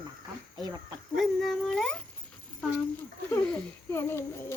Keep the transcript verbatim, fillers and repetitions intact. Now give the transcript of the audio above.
ഉണ്ടാക്കാം. ഐവട്ടം. ഇതെന്താ മോളെ? പാമ്പ്.